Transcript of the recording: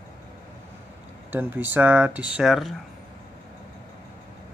Dan bisa di-share.